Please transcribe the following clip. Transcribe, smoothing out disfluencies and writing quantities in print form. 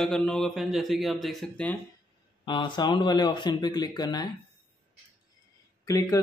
क्या करना होगा फ्रेंड्स, जैसे कि आप देख सकते हैं साउंड वाले ऑप्शन पे क्लिक करना है। क्लिक कर।